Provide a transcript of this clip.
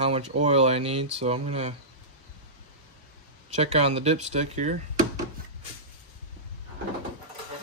How much oil I need, so I'm gonna check on the dipstick here.